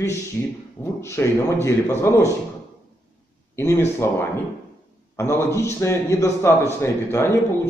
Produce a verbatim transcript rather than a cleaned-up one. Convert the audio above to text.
Хрящи в шейном отделе позвоночника. Иными словами, аналогичное недостаточное питание получает.